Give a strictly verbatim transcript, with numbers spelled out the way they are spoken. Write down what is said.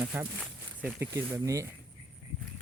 นะครับ เศรษฐกิจแบบนี้